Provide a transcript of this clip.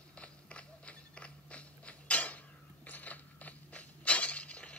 (no speech)